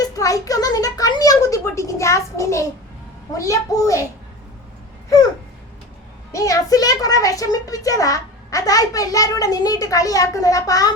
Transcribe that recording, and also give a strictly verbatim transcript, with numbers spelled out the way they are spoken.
Strike വന്നാ നിന്റെ കണ്ണ് ഞാൻ കുത്തി പൊട്ടിക്കും ജാസ്മിനെ, മുല്ലപ്പൂവേ. ഹും. നീ അസിലെ കുറെ വിഷമിപ്പിച്ചതാ, അതാ ഇപ്പൊ എല്ലാരും കൂടെ നിന്നെ ഇട്ട് കളിയാക്കുന്നത്. അപ്പൊ ആ.